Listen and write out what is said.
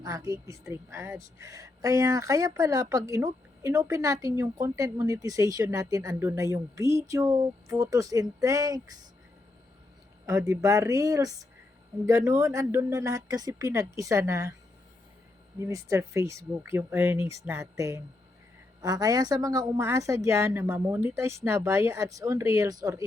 Aking stream ads. Kaya pala pag inopen natin yung content monetization natin, andun na yung video, photos and text. O, di ba, reels? Ganun, andun na lahat kasi pinag-isa na ni Mr. Facebook yung earnings natin. Kaya sa mga umaasa dyan na ma-monetize na via ads on Reels or